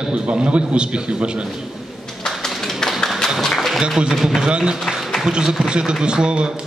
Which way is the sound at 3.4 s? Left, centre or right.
Centre.